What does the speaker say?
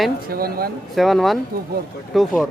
71 71 24. 24.